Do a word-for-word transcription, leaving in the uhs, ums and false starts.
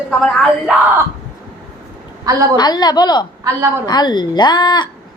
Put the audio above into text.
আমার আল্লাহ আল্লাহ বলো। আল্লাহ বলো। আল্লাহ বলো। আল্লাহ।